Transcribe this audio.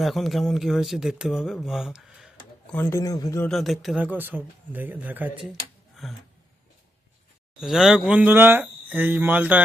এখন কেমন কি হয়েছে দেখতে পাবে, বা কন্টিনিউ ভিডিওটা দেখতে থাকো, সব দেখাচ্ছি। হ্যাঁ, তো যাই হোক বন্ধুরা, এই মালটা।